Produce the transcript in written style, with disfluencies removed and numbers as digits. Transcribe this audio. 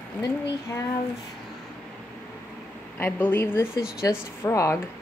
And then we have, I believe this is just Frog.